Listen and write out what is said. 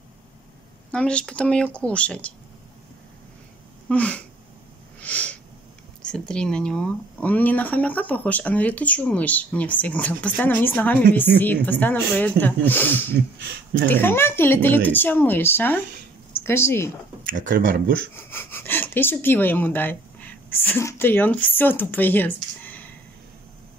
Нам же ж потом ее кушать. Смотри на него. Он не на хомяка похож, а на летучую мышь мне всегда. Постоянно вниз ногами висит, постоянно это. Ты хомяк или ты летучая мышь, а? Скажи. А кальмар будешь? Ты еще пиво ему дай. Смотри, он все тупо ест.